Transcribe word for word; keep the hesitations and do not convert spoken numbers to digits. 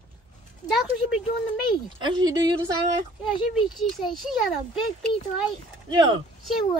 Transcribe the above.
That's what she be doing to me. And she do you the same way? Yeah, she be. She say she got a big piece, right? Yeah. She will.